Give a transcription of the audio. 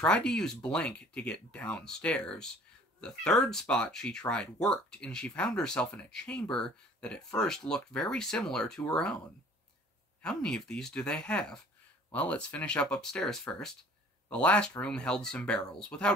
Tried to use Blink to get downstairs. The third spot she tried worked, and she found herself in a chamber that at first looked very similar to her own. How many of these do they have? Well, let's finish up upstairs first. The last room held some barrels. Without